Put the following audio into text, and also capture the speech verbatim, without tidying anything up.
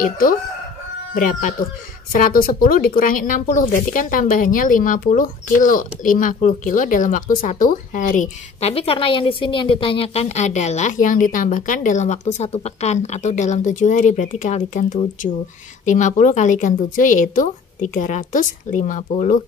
Itu berapa tuh? seratus sepuluh dikurangi enam puluh berarti kan tambahannya lima puluh kilo. lima puluh kilo dalam waktu satu hari. Tapi karena yang di sini yang ditanyakan adalah yang ditambahkan dalam waktu satu pekan atau dalam tujuh hari, berarti kalikan tujuh. lima puluh kalikan tujuh yaitu tiga ratus lima puluh.